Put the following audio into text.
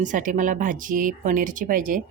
साठी मला भाजी पनीरची पाहिजे.